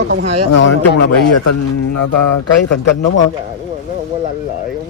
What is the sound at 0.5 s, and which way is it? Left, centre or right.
Speech, left.